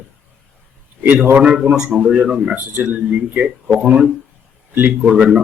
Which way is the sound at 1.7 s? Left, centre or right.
Centre.